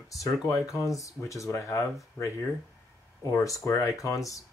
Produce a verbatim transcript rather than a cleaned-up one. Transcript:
Circle icons, which is what I have right here, or square icons.